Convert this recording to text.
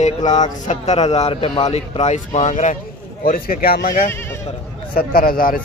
1,70,000 रुपये मालिक प्राइस मांग रहा है। और इसका क्या मांगा है? 70,000।